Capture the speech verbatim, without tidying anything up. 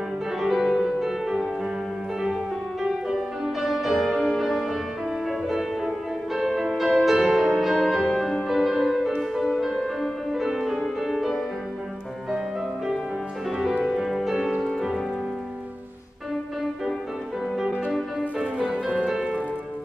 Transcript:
(no speech)